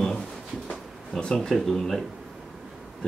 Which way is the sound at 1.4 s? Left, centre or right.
Centre.